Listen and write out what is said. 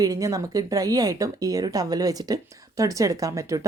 പിഴിഞ്ഞ് നമുക്ക് ഡ്രൈ ആയിട്ടും ഈ ഒരു ടവൽ വെച്ചിട്ട് തുടച്ചെടുക്കാൻ പറ്റും കേട്ടോ.